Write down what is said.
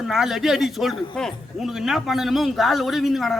4 அடி அடி சொல்று. உனக்கு என்ன பண்ணணுமோ உன் காலில் கூட வீந்து.